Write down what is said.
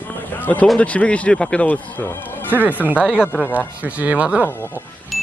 더운데 집에 계시지 밖에 나오셨어. 집에 있으면 나이가 들어가 심심하더라고.